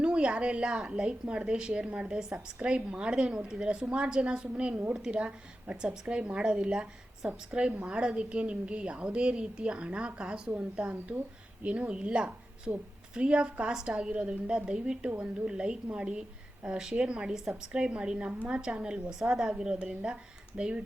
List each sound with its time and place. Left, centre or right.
0.0 s a woman's voice: centre